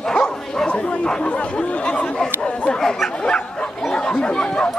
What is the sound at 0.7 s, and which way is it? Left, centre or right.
Chatter, left.